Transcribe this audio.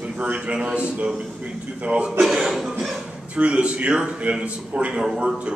Been very generous between 2010 through this year in supporting our work to